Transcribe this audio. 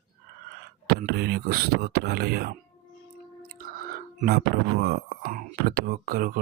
తండ్రి, నీకు స్తోత్రాలయ్యా. నా ప్రభువ, ప్రతి ఒక్కరు.